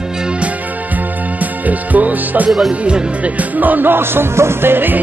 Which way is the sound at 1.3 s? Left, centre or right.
Right.